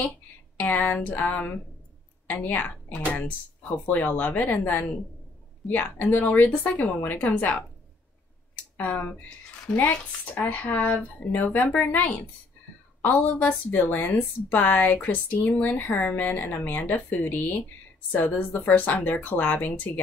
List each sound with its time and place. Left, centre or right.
0.0 s speech: left
2.2 s speech: left
8.7 s speech: left